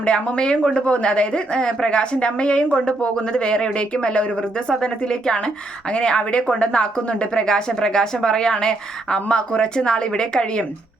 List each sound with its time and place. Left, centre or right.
0.0 s a woman's voice: left
0.9 s a woman's voice: left